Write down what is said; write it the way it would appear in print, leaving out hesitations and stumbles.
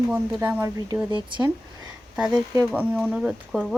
বন্ধুরা আমার ভিডিও দেখছেন তাদেরকে আমি অনুরোধ করব।